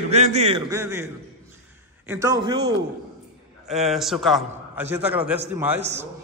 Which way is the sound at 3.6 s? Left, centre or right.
Centre.